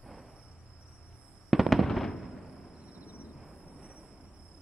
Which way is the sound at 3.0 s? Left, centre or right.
Right.